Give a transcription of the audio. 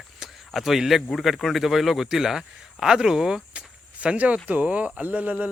ಅಥವಾ ಇಲ್ಲೇ ಗೂಡು ಕಟ್ಕೊಂಡಿದ್ದಾವೋ ಇಲ್ಲೋ ಗೊತ್ತಿಲ್ಲ. ಆದರೂ ಸಂಜೆ ಹೊತ್ತು ಅಲ್ಲಲ್ಲಲ್ಲ.